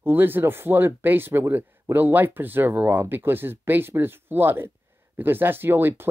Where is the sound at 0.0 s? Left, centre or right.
Right.